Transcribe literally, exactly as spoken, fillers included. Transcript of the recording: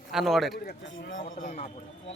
আনোয়ারের।